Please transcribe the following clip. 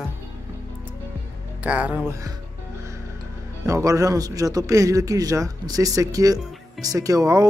Caramba. Eu agora já tô perdido aqui já. Não sei se aqui é o